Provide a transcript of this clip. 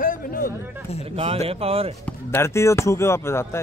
कहाँ गए पावर? धरती जो छू के वापस आता है।